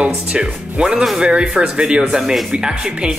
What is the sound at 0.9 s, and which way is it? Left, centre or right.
Speech, centre.